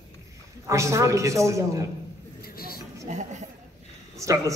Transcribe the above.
I sounded so young. Start.